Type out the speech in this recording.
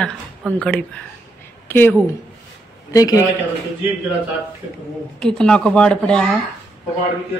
पंखड़ी पे केहू देखिए कितना कबाड़ पड़ा है। कबाड़ भी।